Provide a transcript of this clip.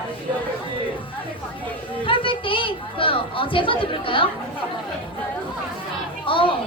Perfect Day? 그럼 제 파트 부를까요?